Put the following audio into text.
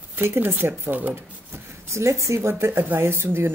Taken a step forward. So let's see what the advice from the